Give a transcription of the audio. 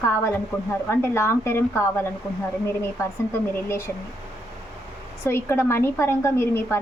కావాలనుకుంటున్నారు. అంటే long term కావాలనుకుంటున్నారు మీరు మీ పర్సన్తో మీ రిలేషన్ని. సో ఇక్కడ మనీ పరంగా మీరు మీ